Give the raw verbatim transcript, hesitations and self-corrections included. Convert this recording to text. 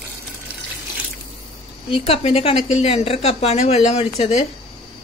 ഈ കപ്പിന്റെ കണക്കിൽ രണ്ടര കപ്പാണ് വെള്ളം ഒഴിച്ചത്.